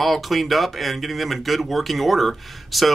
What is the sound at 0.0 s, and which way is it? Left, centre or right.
Speech, centre.